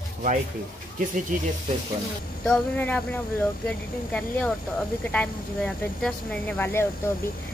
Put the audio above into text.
White किसी चीज इस पे। तो अभी मैंने अपने व्लॉग की एडिटिंग कर लिया और तो अभी का टाइम हो चुका है यहाँ पे 10 बजने वाले और तो अभी।